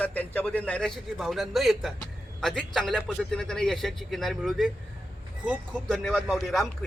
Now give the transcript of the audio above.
त्यांच्यामध्ये नैराश्याची भावना न येता अधिक चांगल्या पद्धतीने त्यांना यशाची किनार मिळू दे. खूप खूप धन्यवाद माऊली. रामकृष्ण.